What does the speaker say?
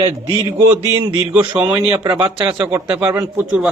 দীর্ঘদিন দীর্ঘ সময় নিয়ে আপনারা বাচ্চা কাচ্চা করতে পারবেন, প্রচুর।